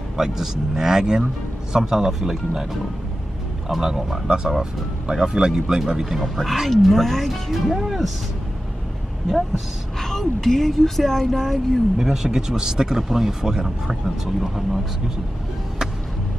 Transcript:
Like just nagging. Sometimes I feel like you nag a little bit. I'm not gonna lie. That's how I feel. Like I feel like you blame everything on pregnancy. I nag you? Yes. Yes. How dare you say I nag you? Maybe I should get you a sticker to put on your forehead. I'm pregnant, so you don't have no excuses.